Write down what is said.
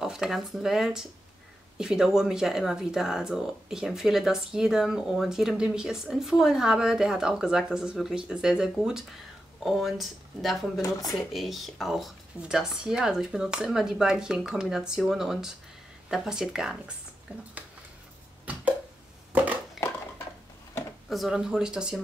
Auf der ganzen Welt. Ich wiederhole mich ja immer wieder, also ich empfehle das jedem und jedem, dem ich es empfohlen habe, der hat auch gesagt, das ist wirklich sehr, sehr gut. Und davon benutze ich auch das hier. Also ich benutze immer die beiden hier in Kombination und da passiert gar nichts. Genau. So, dann hole ich das hier